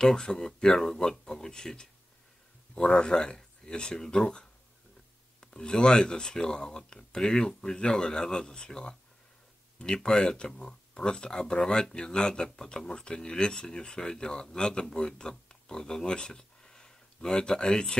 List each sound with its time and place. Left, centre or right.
0.0 s speech: centre